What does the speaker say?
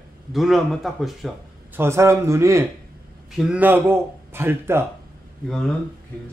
눈을 한번 딱 보십시오. 저 사람 눈이 빛나고 밝다. 이거는 굉장히.